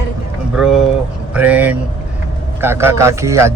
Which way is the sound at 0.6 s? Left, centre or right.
Centre.